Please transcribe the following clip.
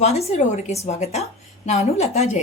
ಸ್ವಾದ ಸರೋವರಕ್ಕೆ ಸ್ವಾಗತ. ನಾನು ಲತಾ ಜಯ.